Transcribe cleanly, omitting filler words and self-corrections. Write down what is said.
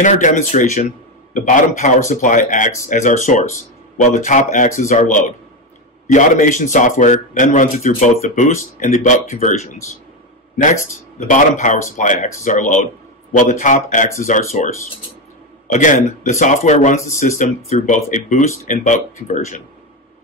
In our demonstration, the bottom power supply acts as our source, while the top acts as our load. The automation software then runs it through both the boost and the buck conversions. Next, the bottom power supply acts as our load, while the top acts as our source. Again, the software runs the system through both a boost and buck conversion.